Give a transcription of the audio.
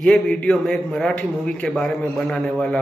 ये वीडियो मैं एक मराठी मूवी के बारे में बनाने वाला।